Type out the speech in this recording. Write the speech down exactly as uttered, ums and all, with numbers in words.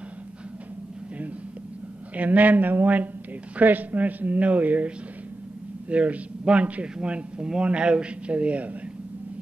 And, and then they went to Christmas and New Year's, there's bunches went from one house to the other.